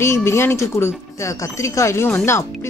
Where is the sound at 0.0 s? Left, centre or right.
Left.